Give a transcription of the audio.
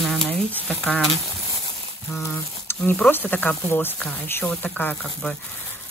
Она, видите, такая, не просто такая плоская, а еще вот такая как бы.